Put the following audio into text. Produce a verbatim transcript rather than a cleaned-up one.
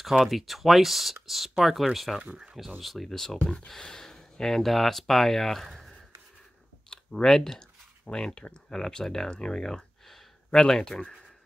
It's called the Twice Sparklers Fountain. I guess I'll just leave this open. And uh, it's by uh, Red Lantern. Got it upside down. Here we go. Red Lantern.